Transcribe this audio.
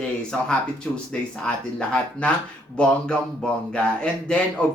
So happy Tuesday sa atin lahat ng bonggang-bongga. And then, of